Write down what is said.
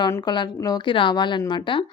కలర్లోకి రావాలన్నమాట.